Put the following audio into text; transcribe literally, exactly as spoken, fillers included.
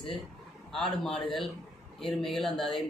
ஆடு மாடுகள் எருமைகள் அந்த அதே.